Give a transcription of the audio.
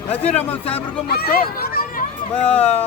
ನಜೀರ್ ಅಹಮದ್ ಸಾಹೇಬ್ರಿಗೂ ಮತ್ತು.